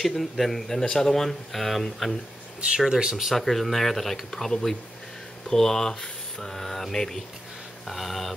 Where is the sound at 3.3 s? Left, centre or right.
Centre.